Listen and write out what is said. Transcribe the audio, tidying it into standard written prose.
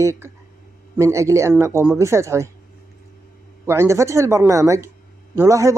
من أجل أن نقوم بفتحه. وعند فتح البرنامج نلاحظ.